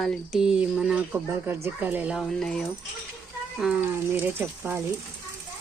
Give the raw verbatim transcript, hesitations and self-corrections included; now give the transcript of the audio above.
Quality మన కొబ్బరి కర్జికాయలు ఎలా ఉన్నాయో మీరే చెప్పాలి.